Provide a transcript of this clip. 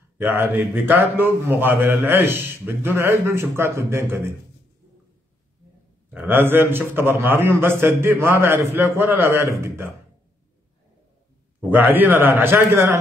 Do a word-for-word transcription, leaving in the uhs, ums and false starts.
يعني بيكاتلوا مقابل العيش، بدون عيش بيمشوا بيكاتلوا الدينكا دي. يعني نازل شفت برنامجهم بس تدي ما بيعرف لك ورا لا بيعرف قدام، وقاعدين الآن. عشان كده نحن.